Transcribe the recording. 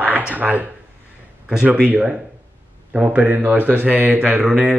Ah, chaval. Casi lo pillo, ¿eh? Estamos perdiendo. Esto es trail runner.